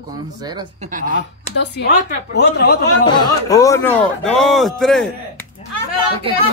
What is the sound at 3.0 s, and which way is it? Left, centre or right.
A man's voice, centre.